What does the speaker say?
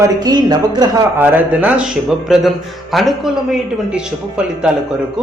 వారికి నవగ్రహ ఆరాధన శుభప్రదం. అనుకూలమైనటువంటి శుభ ఫలితాల కొరకు.